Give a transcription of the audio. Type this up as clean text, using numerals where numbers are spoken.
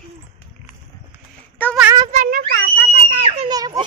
तो वहाँ पर ना पापा बताए थे मेरे को।